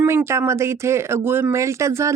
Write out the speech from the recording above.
मिनिटामध्ये इथे गूळ मेल्ट झाला.